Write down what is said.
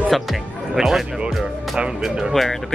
Something. I want to go there. I haven't been there. Where? The